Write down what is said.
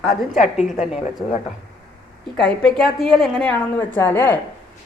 അതും ചട്ടിയിൽ തന്നെ വെച്ചത് കേട്ടോ. ഈ കയ്പ്പയ്ക്ക തീയൽ എങ്ങനെയാണെന്ന് വെച്ചാൽ,